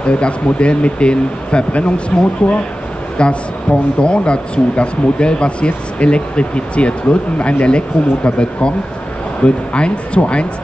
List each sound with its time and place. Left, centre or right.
0.0 s speech: left